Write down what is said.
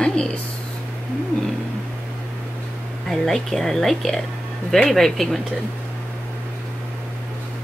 Nice. I like it, I like it. Very, very pigmented.